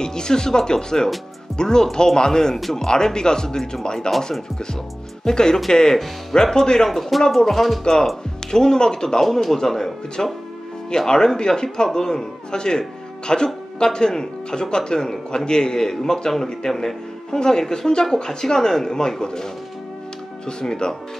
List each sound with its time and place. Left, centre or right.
0.0 s speech: left
2.9 s speech: left
5.2 s speech: left
6.9 s speech: centre
8.5 s speech: left
9.2 s speech: centre
10.2 s speech: left